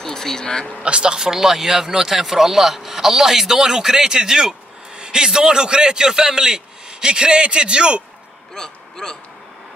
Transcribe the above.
School fees, man. Astaghfirullah, you have no time for Allah. Allah is the one who created you. He's the one who created your family. He created you. Bro, bro.